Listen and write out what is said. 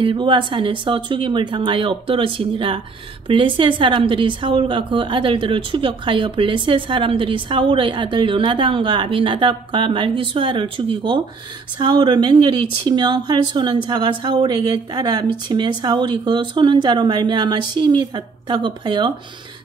길보아산에서 죽임을 당하여 엎드러지니라. 블레셋 사람들이 사울과 그 아들들을 추격하여 블레셋 사람들이 사울의 아들 요나단과 아비나답과 말기수아를 죽이고 사울을 맹렬히 치며 활 쏘는 자가 사울에게 따라 미치매 사울이 그 쏘는 자로 말미암아 심히 다급하여.